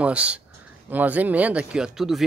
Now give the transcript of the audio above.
Umas emendas aqui, ó, tudo